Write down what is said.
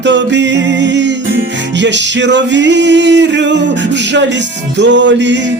Тобі, я щиро вірю в жалість долі.